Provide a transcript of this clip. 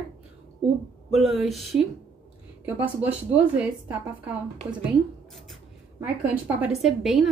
O blush, que eu passo blush duas vezes, tá? Pra ficar uma coisa bem marcante, pra aparecer bem na